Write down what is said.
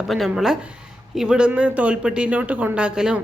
അപ്പം നമ്മളെ ഇവിടുന്ന് തോൽപ്പെട്ടിയിലോട്ട് കൊണ്ടാക്കലും.